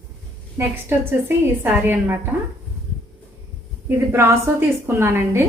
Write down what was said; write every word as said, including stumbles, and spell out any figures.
Next వచ్చేసి ఈ శారీ అనమాట. ఇది బ్రాసో తీసుకున్నానండి.